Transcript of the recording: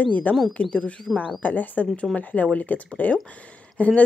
سنيده، ممكن ديروا جوج معالق على حسب نتوما الحلاوة اللي كتبغيو. هنا.